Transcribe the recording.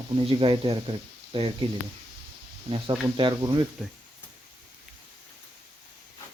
आपण याची गाय तयार केलेली आहे आणि असं आपण तयार करून विकतोय.